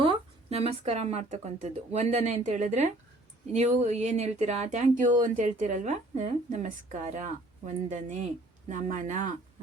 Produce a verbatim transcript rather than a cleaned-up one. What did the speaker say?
ನಮಸ್ಕಾರ ಮಾಡ್ತಕ್ಕಂಥದ್ದು. ವಂದನೆ ಅಂತ ಹೇಳಿದ್ರೆ ನೀವು ಏನು ಹೇಳ್ತೀರಾ? Thank you ಅಂತ ಹೇಳ್ತೀರಲ್ವಾ? ನಮಸ್ಕಾರ, ವಂದನೆ, ನಮನ.